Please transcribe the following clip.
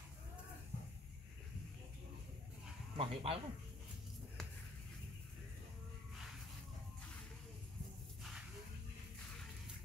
មកហេបើ។